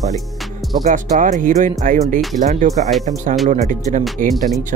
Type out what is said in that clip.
ఒక star heroine అయి ఉండి ఇలాంటి ఒక ఐటమ్ సాంగ్లో నటించడం ఏంటని.